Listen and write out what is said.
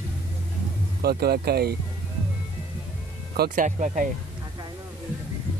Qual que vai cair? Qual que você acha que vai cair?